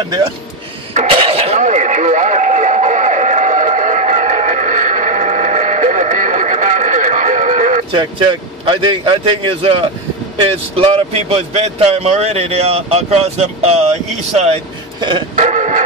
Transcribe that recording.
There. Check, check. I think it's a lot of people. It's bedtime already. They are across the east side.